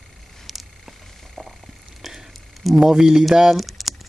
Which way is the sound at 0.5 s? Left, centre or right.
Centre.